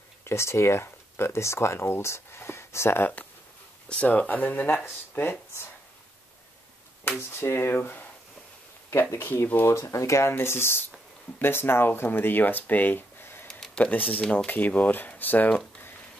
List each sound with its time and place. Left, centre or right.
0.2 s speech: left
3.9 s speech: left
5.2 s speech: left
7.1 s speech: left
9.5 s speech: left
9.8 s speech: left
10.4 s speech: left
13.2 s a sound: left
13.9 s speech: left